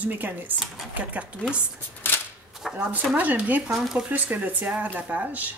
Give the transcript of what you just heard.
Du mécanisme. 4 cartes twist. Alors, habituellement, j'aime bien prendre pas plus que le tiers de la page.